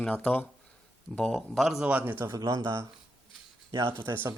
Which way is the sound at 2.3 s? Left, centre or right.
Right.